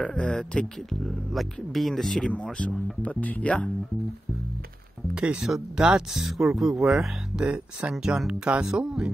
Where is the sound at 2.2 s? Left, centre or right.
Centre.